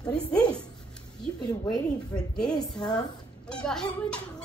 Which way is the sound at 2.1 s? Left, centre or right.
Centre.